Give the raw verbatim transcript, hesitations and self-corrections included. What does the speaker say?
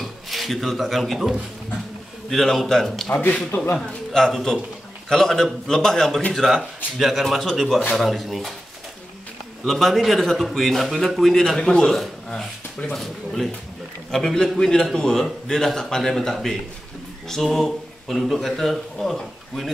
Kita letakkan begitu di dalam hutan. Habis tutup lah. Ah, tutup. Kalau ada lebah yang berhijrah, dia akan masuk, dia buat sarang di sini. Lebah ni dia ada satu queen, apabila queen dia dah tua, Boleh masuk tak? Ha, boleh masuk. Boleh. Apabila queen dia dah tua, dia dah tak pandai mentadbir. So penduduk kata, oh, queen ni.